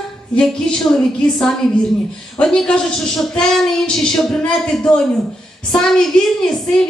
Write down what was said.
Які чоловіки самі вірні? Одні кажуть, що шатени, інші, що брюнети, доню. Самі вірні, сиві.